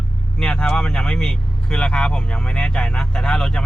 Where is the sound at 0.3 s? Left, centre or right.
Left.